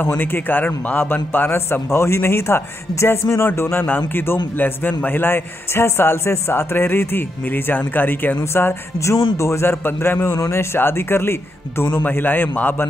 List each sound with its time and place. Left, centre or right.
0.0 s a man's voice: left